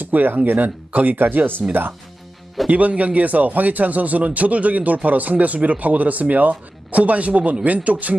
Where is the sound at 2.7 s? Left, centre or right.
Right.